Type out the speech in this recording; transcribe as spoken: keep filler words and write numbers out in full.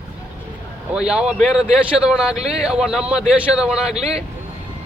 ಅವ ಯಾವ ಬೇರೆ ದೇಶದವನಾಗಲಿ, ಅವ ನಮ್ಮ ದೇಶದವನಾಗಲಿ.